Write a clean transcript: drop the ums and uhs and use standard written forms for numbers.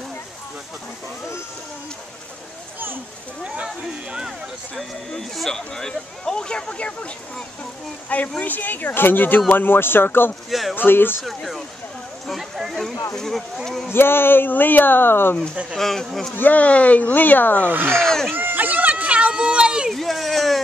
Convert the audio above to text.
That's the sun, right? Oh, careful, careful. I appreciate your Can you do one more circle? Yeah, one please? More circle. Yay, Liam! Yay, Liam! Are you a cowboy? Yeah!